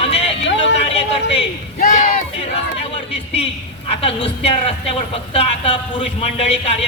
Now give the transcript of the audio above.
अनेक हिंदू कार्यकर्ते यापुढे रस्त्यावर दिसतील. आता नुसत्या रस्त्यावर फक्त आता पुरुष मंडळी कार्य.